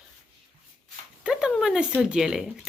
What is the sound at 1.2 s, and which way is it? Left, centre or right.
Speech, centre.